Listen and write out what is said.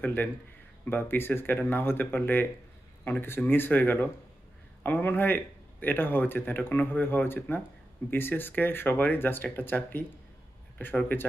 ফেললেন বা BCS cadre না হতে পারলে অনেক কিছু মিস হয়ে গেল। আমার মনে হয় এটা হওয়া উচিত না, এটা কোনোভাবেই হওয়া উচিত না। বিসিএসকে সবারই জাস্ট একটা চাকরি, একটা সরকারি।